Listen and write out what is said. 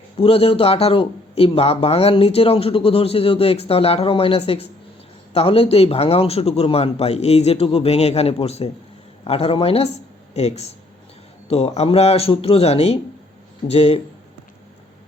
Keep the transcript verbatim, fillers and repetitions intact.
পুরো যেহেতু আঠারো, এই ভাঙার নিচের অংশটুকু ধরছে যেহেতু এক্স, তাহলে আঠারো মাইনাস এক্স, তাহলেই তো এই ভাঙা অংশটুকুর মান পাই, এই যেটুকু ভেঙে এখানে পড়ছে আঠারো মাইনাস এক্স। তো আমরা সূত্র জানি যে।